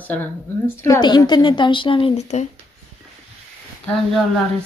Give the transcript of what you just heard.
Bitta internet ham ishlamaydi-da. Tan jonlaring.